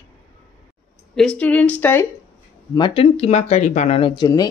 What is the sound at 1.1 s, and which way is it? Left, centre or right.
Speech, centre.